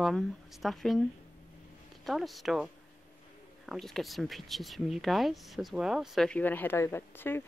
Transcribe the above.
From stuff in the dollar store. I'll just get some pictures from you guys as well. So if you're going to head over to